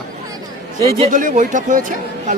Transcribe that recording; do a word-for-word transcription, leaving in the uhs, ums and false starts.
এই যে সর্বদলীয় বৈঠক হয়েছে। কাল।